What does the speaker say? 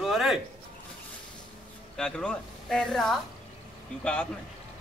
अरे क्या कर रहा है? पैर रहा। क्यों का हाथ में?